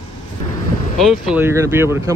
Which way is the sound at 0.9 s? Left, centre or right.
Centre.